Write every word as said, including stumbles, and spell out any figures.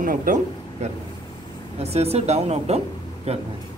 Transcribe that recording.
Up down करना है, ऐसे ऐसे down up down करना है।